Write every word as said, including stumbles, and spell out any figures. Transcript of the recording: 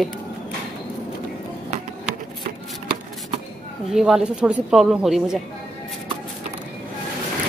ये वाले से थोड़ी सी प्रॉब्लम हो रही है मुझे।